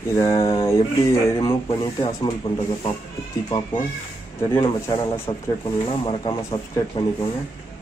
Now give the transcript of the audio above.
இதை எப்படி ரிமூவ் பண்ணிவிட்டு அசம்பிள் பண்ணுறதை பற்றி பார்ப்போம். தெரியும், நம்ம சேனலை சப்ஸ்கிரைப் பண்ணலாம், மறக்காமல் சப்ஸ்கிரைப் பண்ணிக்கோங்க.